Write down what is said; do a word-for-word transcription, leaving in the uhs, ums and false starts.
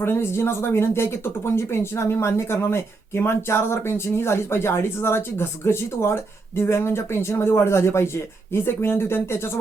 फडणवीसजींना सुद्धा विनंती आहे की तुटपुंजी पेन्शन आम्ही मान्य करणार नाही. किमान चार हजार पेन्शन ही झालीच पाहिजे. अडीच हजाराची घसघशीत वाढ दिव्यांगांच्या पेन्शनमध्ये वाढ झाली पाहिजे, हीच एक विनंती होती. आणि त्याच्यासोबत.